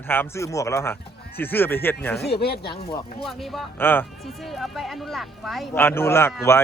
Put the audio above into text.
ถามซื้อหมวกแล้วฮะสิซื้อไปเฮ็ดหยัง ซื้อไปเฮ็ดหยังหมวกนี่ หมวกนี่บ่ เออ สิซื้อเอาไปอนุรักษ์ไว้ อนุรักษ์ไว้